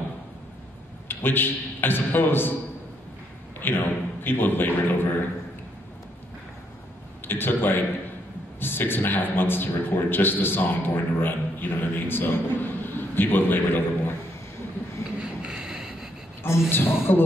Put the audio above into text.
Which I suppose, you know, people have labored over. It took like 6.5 months to record just the song Born to Run, you know what I mean? So people have labored over more. Talk a little.